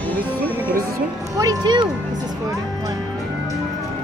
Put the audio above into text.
What is this one? 42. This is 41.